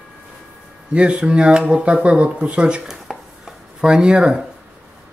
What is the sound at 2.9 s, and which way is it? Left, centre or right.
Chopping, centre.